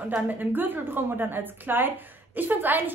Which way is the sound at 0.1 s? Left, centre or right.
Right.